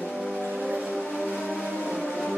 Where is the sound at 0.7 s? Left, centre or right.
Centre.